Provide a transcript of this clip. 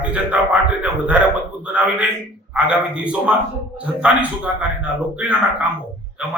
ભારતીય જનતા પાર્ટીને વધારે મજબૂત બનાવીને આગામી દિવસોમાં જનતાની સુખાકારીના, લોકકલ્યાણના કામો.